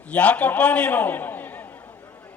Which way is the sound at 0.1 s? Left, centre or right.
Centre.